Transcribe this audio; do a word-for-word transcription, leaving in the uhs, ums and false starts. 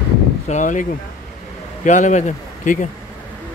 अस्सलाम वालेकुम, क्या हाल है भाईजान? ठीक है।